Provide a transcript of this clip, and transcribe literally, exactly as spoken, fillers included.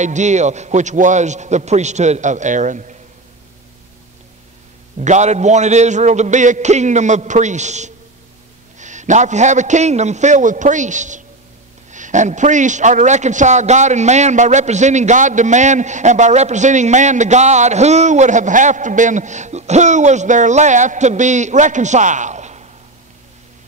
Ideal, which was the priesthood of Aaron. God had wanted Israel to be a kingdom of priests. Now, if you have a kingdom filled with priests, and priests are to reconcile God and man by representing God to man and by representing man to God, who would have have to been, who was there left to be reconciled?